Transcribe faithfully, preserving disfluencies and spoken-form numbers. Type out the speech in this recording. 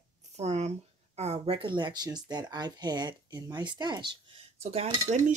from uh, Recollections that I've had in my stash. So guys, let me